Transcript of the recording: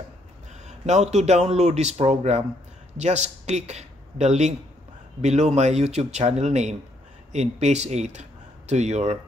Now to download this program, just click the link below my YouTube channel name and paste it to your